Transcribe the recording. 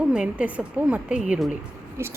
ಮೆಂತ್ಯ ಸೊಪ್ಪು ಮತ್ತು ಈರುಳ್ಳಿ. ಇಷ್ಟು.